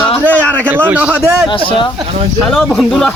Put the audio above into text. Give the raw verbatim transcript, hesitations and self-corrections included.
রে আর খেলা না দে। হ্যালো বন্ধুরা।